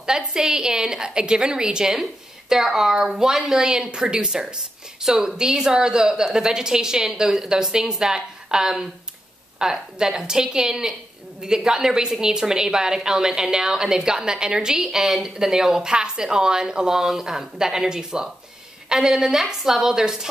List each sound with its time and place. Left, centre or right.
0.0 s a woman's voice: centre